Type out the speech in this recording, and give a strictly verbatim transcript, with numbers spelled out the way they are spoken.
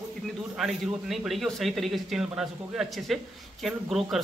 इतनी दूर आने की जरूरत नहीं पड़ेगी और सही तरीके से चैनल बना सकोगे, अच्छे से चैनल ग्रो कर।